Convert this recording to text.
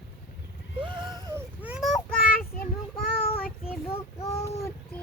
Bukas, bukas, bukas.